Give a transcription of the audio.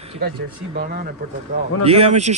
Që ka qershi, banane, portokall. Ika me.